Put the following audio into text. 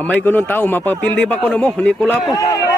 May kuno tao mapapildi ba kuno mo ni Kulapo.